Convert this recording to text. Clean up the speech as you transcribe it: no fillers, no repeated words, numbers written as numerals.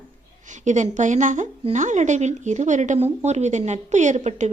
இதன் பயனாக நாளடைவில் இருவரிடமும் ஒருவித நட்பு ஏற்பட்டு.